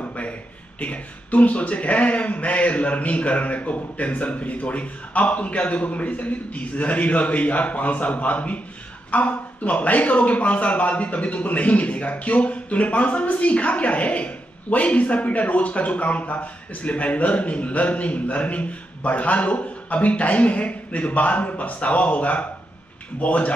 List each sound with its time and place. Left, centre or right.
0.1 s a man's voice: left